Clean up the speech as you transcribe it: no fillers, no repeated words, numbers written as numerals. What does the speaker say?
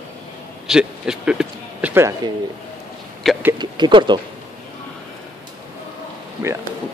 Sí, espera, que corto. Mira.